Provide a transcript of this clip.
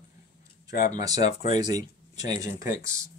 Driving myself crazy, changing picks.